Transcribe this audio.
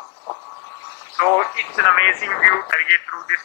So it's an amazing view to navigate through this.